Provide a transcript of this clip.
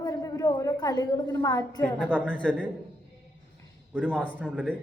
വരുമ്പോൾ ഇവർ ഓരോ കളികൾ ഇങ്ങനെ മാറ്റുകയാണ്. പിന്നെ പറഞ്ഞു വെച്ചാൽ ഒരു മാസത്തിനുള്ളിൽ.